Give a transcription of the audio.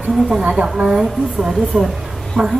ฉันจะหาดอกไม้ที่สวยที่สุดมาให้